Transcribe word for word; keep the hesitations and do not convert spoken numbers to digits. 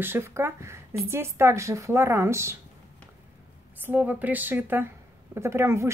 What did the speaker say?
Вышивка. Здесь также флоранж. Слово пришито. Это прям